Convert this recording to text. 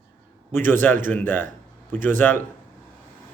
Bu gözəl gündə, bu gözəl.